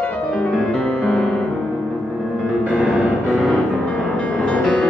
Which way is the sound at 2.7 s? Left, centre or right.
Right.